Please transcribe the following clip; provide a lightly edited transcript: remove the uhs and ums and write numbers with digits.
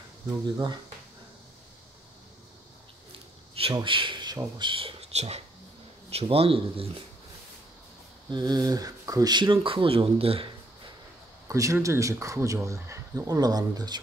여기가 샤워실. 자, 주방이 이렇게 돼 있네. 거실은 크고 좋은데, 거실은 저기서 크고 좋아요. 올라가는데.